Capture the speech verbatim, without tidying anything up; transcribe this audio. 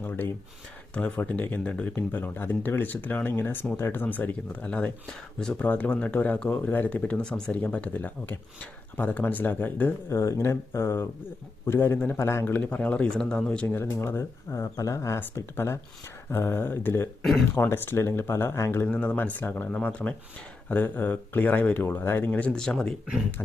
നിങ്ങളുടെയും ഇത്ര എഫേർട്ടിന്റെയൊക്കെ എന്തുണ്ട്, ഒരു പിൻബലമുണ്ട്. അതിന്റെ വെളിച്ചത്തിലാണ് ഇങ്ങനെ സ്മൂത്തായിട്ട് സംസാരിക്കുന്നത്. അല്ലാതെ ഒരു സുപ്രഭാതത്തിൽ വന്നിട്ട് ഒരാൾക്ക് ഒരു കാര്യത്തെപ്പറ്റി ഒന്നും സംസാരിക്കാൻ പറ്റത്തില്ല. ഓക്കെ, അപ്പോൾ അതൊക്കെ മനസ്സിലാക്കുക. ഇത് ഏഹ്, ഇങ്ങനെ ഏഹ്, ഒരു കാര്യം തന്നെ പല ആംഗിളിൽ പറയാനുള്ള റീസൺ എന്താണെന്ന് വെച്ച് കഴിഞ്ഞാൽ നിങ്ങളത് ഏഹ്, പല ആസ്പെക്ട്, പല ഇതിൽ കോണ്ടെക്സ്റ്റിൽ അല്ലെങ്കിൽ പല ആംഗിളിൽ നിന്നത് മനസ്സിലാക്കണം. എന്നാൽ മാത്രമേ അത് ക്ലിയറായി വരുള്ളൂ. അതായത് ഇങ്ങനെ ചിന്തിച്ചാൽ മതി.